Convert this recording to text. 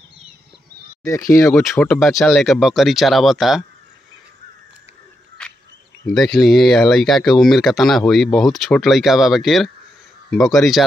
देखी एगो छोट बच्चा लेके बकरी चरावता। देख ली यह लड़का के उम्र कितना होई, बहुत छोट लड़का बा बकीर बकरी।